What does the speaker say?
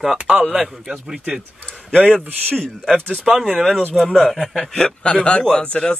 Alla är sjuka, alltså på riktigt. Jag är helt förkyld. Efter Spanien, jag vet inte vad som hände. Man hör på hans röst.